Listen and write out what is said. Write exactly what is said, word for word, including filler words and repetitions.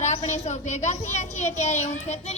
આપણે સૌ ભેગા થયા છીએ ત્યારે હું ખેતર.